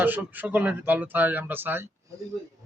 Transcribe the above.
সকলের ভালো চাই, আমরা চাই।